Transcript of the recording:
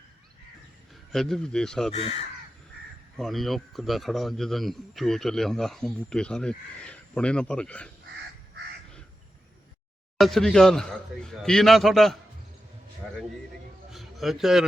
ایدھر وی دیکھ سکدے آ، پانی اوہ کداں کھڑا، جدوں چو چلیا ہوندا، اوہ بوٹے سارے پانی نال بھر گئے۔ ست سری اکال۔ کی ناں تہاڈا؟ رنجیت جی۔ اچھا، ایہہ۔